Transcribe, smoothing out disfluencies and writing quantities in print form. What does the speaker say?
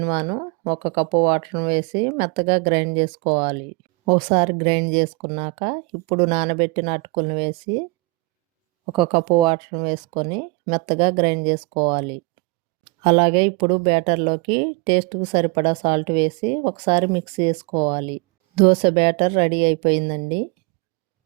ఒక cup water వేసి మెత్తగా గ్రైండ్ చేసుకోవాలి. ఒకసారి గ్రైండ్ చేసుకున్నాక ఇప్పుడు నానబెట్టిన అటుకులను వేసి ఒక కప్పు వాటర్ వేసుకొని మెత్తగా గ్రైండ్ చేసుకోవాలి. అలాగే ఇప్పుడు బ్యాటర్లోకి టేస్ట్కు సరిపడా సాల్ట్ వేసి ఒకసారి మిక్స్ చేసుకోవాలి. దోశ బ్యాటర్ రెడీ అయిపోయిందండి.